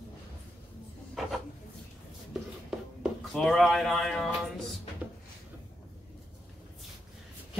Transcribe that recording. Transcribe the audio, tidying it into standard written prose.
Chloride ions.